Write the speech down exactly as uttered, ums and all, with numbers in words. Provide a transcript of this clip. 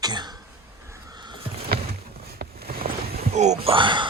Опа.